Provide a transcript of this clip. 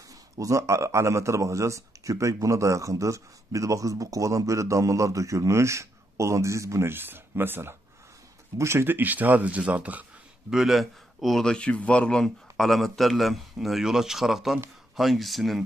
O zaman alametlere bakacağız. Köpek buna da yakındır. Bir de bakıyoruz bu kovadan böyle damlalar dökülmüş. O zaman diyeceğiz bu necistir. Mesela. Bu şekilde içtihad edeceğiz artık. Böyle oradaki var olan alametlerle yola çıkaraktan hangisinin